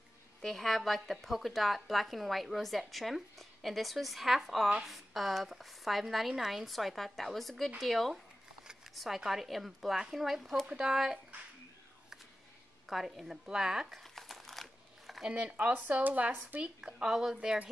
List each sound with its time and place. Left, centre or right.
0.4 s a woman's voice: centre
10.7 s speech: centre
12.8 s a woman's voice: centre
14.0 s crumpling: centre
15.2 s speech: right
16.6 s speech: centre